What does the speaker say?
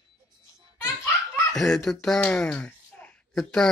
Tata. Tata.